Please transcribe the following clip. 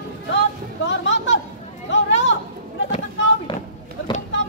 Dan kehormatan kau rela mendatangkan kami terbungkam.